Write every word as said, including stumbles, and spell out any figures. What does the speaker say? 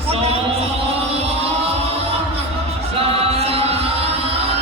สอง สาม